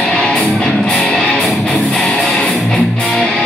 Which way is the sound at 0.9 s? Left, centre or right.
Centre.